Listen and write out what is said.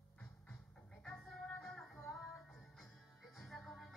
Metà sono una donna forte, decisa come il